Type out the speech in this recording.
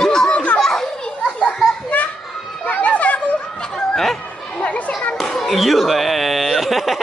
Eh? Iya.